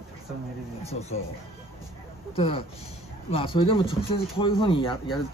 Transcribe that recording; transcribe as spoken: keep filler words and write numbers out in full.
たくさん寝れる。そうそう。ただまあそれでも直接こういうふうにや、やる。